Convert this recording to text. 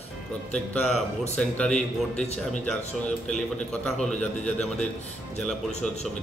প্রত্যেকটা vote সেন্টারেই vote দিচ্ছে। আমি যার সঙ্গে টেলিফোনে কথা হলো, যাদের যাদের আমাদের জেলা পরিষদ সমিতি।